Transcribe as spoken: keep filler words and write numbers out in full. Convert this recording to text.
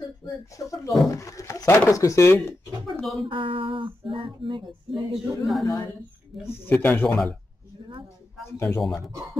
Ça, qu'est-ce que c'est? C'est un journal. C'est un journal.